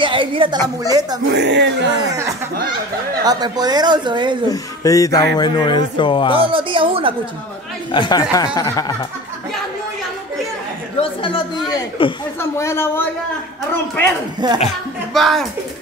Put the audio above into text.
Ey, mira hasta la muleta, mira. Ah, pues poderoso eso. Sí, está bueno esto. Todos los días una, cuchi. Ya no quiero. Yo se lo dije. Esa mujer la voy a romper. Va.